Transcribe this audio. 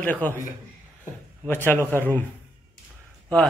देखो बच्चा लोग का रूम, वाह।